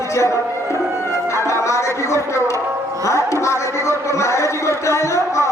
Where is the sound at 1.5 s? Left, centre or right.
Left.